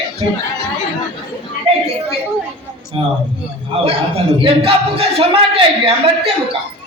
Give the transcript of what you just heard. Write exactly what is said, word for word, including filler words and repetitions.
ಹಾ, ಹೌದು, ಆತನ. ಎಂಕ ಬುಕ್ಕ ಸಮಾಜ ಇದೆ ಮತ್ತೆ ಬುಕ್ಕ.